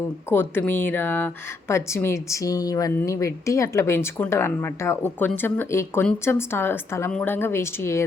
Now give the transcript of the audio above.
కొత్తిమీర, పచ్చిమిర్చి ఇవన్నీ పెట్టి అట్లా పెంచుకుంటుంది అనమాట. కొంచెం కొంచెం స్థలం కూడా వేస్ట్ చేయదు.